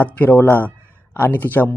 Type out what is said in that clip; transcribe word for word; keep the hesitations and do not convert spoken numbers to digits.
हात फिरवला आणि तिच्या.